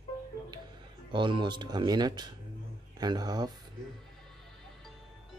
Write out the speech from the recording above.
Almost a minute and a half.